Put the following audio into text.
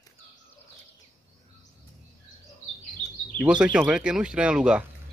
E vocês estão vendo que não estranha lugar.